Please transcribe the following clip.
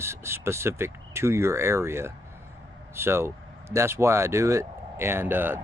Specific to your area. So that's why I do it. And